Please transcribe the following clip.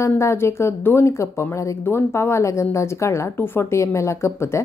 अंदाज एक 2 कप म्हळ्यार एक 2 पावा लाग अंदाज काडला 240 ml cup ते.